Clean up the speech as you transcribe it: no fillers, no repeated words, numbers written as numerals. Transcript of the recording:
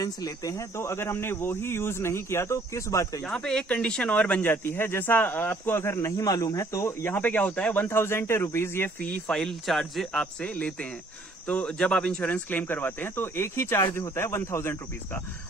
लेते हैं, तो अगर हमने वो ही यूज नहीं किया तो किस बात का। यहाँ पे एक कंडीशन और बन जाती है, जैसा आपको अगर नहीं मालूम है तो यहाँ पे क्या होता है, 1000 रुपीज ये फी फाइल चार्ज आपसे लेते हैं। तो जब आप इंश्योरेंस क्लेम करवाते हैं तो एक ही चार्ज होता है 1000 रुपीज का।